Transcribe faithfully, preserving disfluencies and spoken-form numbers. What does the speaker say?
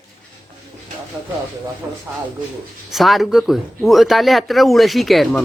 বাসা তো আছে, বাসার সাল দেবো। সার উগে কই? উ- তাহলে হাতটা উড়ে শিখে।